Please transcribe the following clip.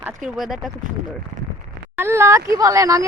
আজকের ওয়েদারটা খুব সুন্দর। আল্লাহ কি বলেন, আমি।